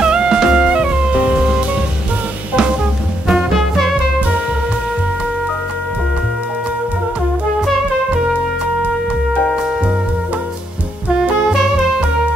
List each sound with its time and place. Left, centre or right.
0.0 s music: centre
3.3 s music: centre